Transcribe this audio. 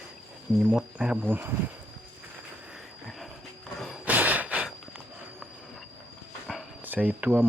มีมดนะครับผม ใส่ตัว